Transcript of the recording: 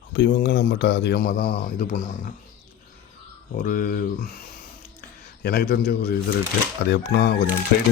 அப்போ இவங்க நம்மகிட்ட அதிகமாக தான் இது பண்ணுவாங்க. ஒரு எனக்கு தெரிஞ்ச ஒரு இது இருக்குது. அது எப்படின்னா கொஞ்சம் ட்ரேடிங்.